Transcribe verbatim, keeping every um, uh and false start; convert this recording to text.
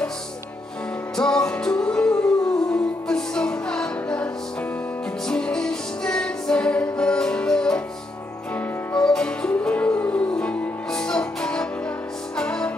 Doch du bist doch anders, gibt hier nicht denselben Wert. Oh, du bist doch anders, anders.